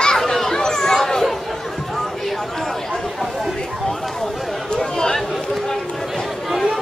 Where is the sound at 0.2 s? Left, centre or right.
Centre.